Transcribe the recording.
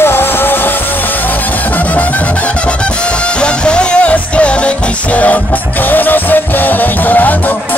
Y aquellas que me quisieron, que no se queden llorando.